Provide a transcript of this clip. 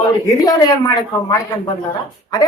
ಅವ್ರ ಹಿರಿಯರು ಏನ್ ಮಾಡ್ಕೊಂಡ್ ಬಂದಾರ ಅದೇ.